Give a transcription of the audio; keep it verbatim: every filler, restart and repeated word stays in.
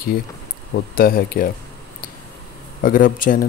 देखिए होता है क्या। अगर आप चैनल।